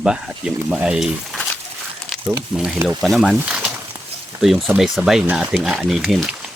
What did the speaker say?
At yung iba ay ito, mga hilaw pa naman. Ito yung sabay-sabay na ating aanihin.